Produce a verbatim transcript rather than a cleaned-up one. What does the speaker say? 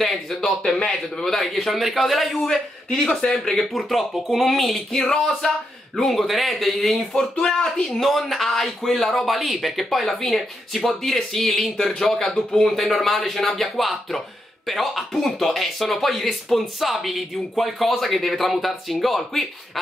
Se do otto e mezzo e dovevo dare dieci al mercato della Juve, ti dico sempre che purtroppo con un Milik in rosa, lungo tenente degli infortunati, non hai quella roba lì, perché poi alla fine si può dire sì, l'Inter gioca a due punte, è normale ce n'abbia quattro, però appunto eh, sono poi i responsabili di un qualcosa che deve tramutarsi in gol. Qui